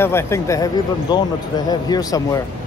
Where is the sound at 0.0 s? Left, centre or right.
Centre.